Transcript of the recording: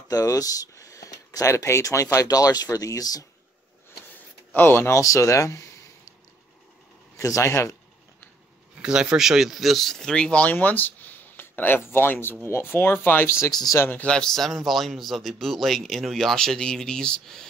Those, because I had to pay $25 for these. Oh, and also that, because I first show you this 3 volume ones, and I have volumes 4, 5, 6, and 7, because I have 7 volumes of the bootleg Inuyasha DVDs.